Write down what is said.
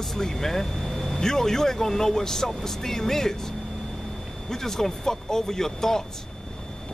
Sleep, man. You ain't gonna know what self-esteem is. We just gonna fuck over your thoughts.